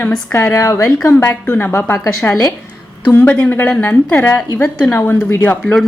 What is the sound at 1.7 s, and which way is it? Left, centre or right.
Speech, left.